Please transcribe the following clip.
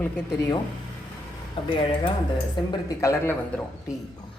உங்களுக்கே தெரியும், அப்படியே அழகாக அந்த செம்பருத்தி கலரில் வந்துடும் டீ.